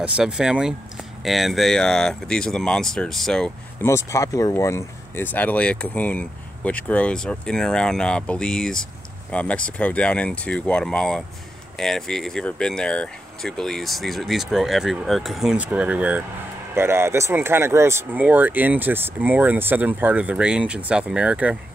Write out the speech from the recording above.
Subfamily, and these are the monsters. So the most popular one is Attalea Cohune, which grows in and around Belize, Mexico, down into Guatemala. And if you've ever been there to Belize, these grow everywhere, or Cohunes grow everywhere. But this one kind of grows more in the southern part of the range in South America.